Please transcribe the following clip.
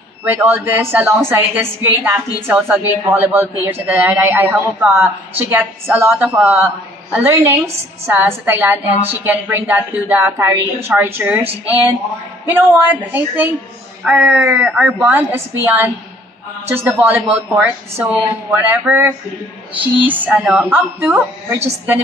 With all this, alongside this great athletes, also great volleyball players in Thailand. I hope she gets a lot of learnings sa Thailand and she can bring that to the Akari Chargers. And you know what? I think our bond is beyond just the volleyball court. So whatever she's up to, we're just gonna